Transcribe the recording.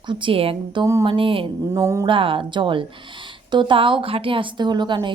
কুচে, একদম মানে নোংরা জল। তো তাও ঘাটে আসতে হলো, কেন?